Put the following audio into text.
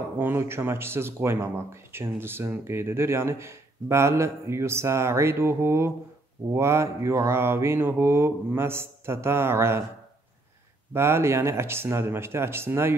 Onu köməksiz qoymamaq ikincisini qeyd edir. Yəni bəl yusa'iduhu və yuavinuhu məstəta'a. Bəl, yəni əksinə deməkdir. Əksinə.